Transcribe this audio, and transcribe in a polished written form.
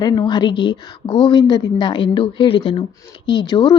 ಹರಿಗೆ ಗೋವಿಂದದಿಂದ ಎಂದು ಹೇಳಿದನು. ಈ ಜೋರು.